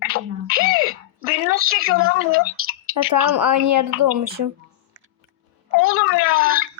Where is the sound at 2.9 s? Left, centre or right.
Right.